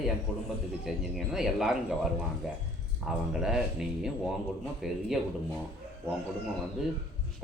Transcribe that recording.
என் குடும்பத்துக்கு செஞ்சீங்கன்னா எல்லாரும் இங்கே வருவாங்க. அவங்கள நீயும் உன் குடும்பம் பெரிய குடும்பம், உன் குடும்பம் வந்து.